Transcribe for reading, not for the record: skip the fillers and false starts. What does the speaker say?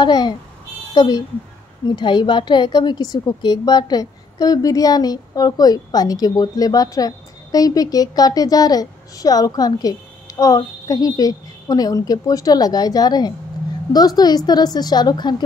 रहे हैं, कभी मिठाई बांट रहे हैं, कभी किसी को केक बांट रहे हैं, कभी बिरयानी और कोई पानी की बोतलें बांट रहे हैं। कहीं पे केक काटे जा रहे हैं शाहरुख खान के और कहीं पे उन्हें उनके पोस्टर लगाए जा रहे हैं। दोस्तों, इस तरह से शाहरुख खान के।